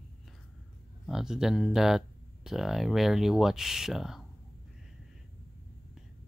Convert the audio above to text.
Other than that, I rarely watch.